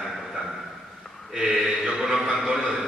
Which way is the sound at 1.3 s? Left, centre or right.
Centre.